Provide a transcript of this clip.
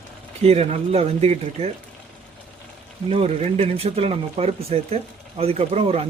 கீரை நல்லா வெந்துக்கிட்டு இருக்கு. இன்னும் ஒரு 2 நிமிஷத்தில் நம்ம பருப்பு சேர்த்து அதுக்கப்புறம் ஒரு 5